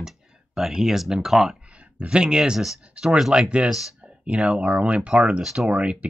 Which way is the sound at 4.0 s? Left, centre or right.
Right.